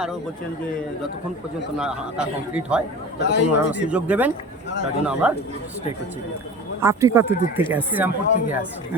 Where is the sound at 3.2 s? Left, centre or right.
Left.